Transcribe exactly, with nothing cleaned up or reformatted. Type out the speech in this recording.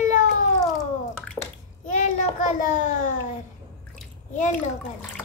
Yellow, yellow color, yellow color.